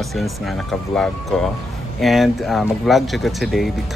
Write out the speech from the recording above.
Since nga naka-vlog ko. And mag-vlog ko today.